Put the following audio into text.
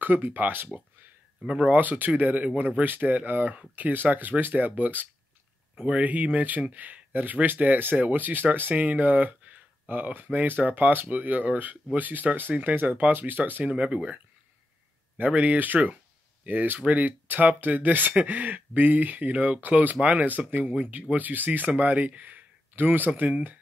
could be possible. I remember also too that in one of Rich Dad, Kiyosaki's Rich Dad books, where he mentioned that his rich dad said, once you start seeing things that are possible, or once you start seeing things that are possible, you start seeing them everywhere. That really is true. It's really tough to just be, closed-minded at something once you see somebody doing something.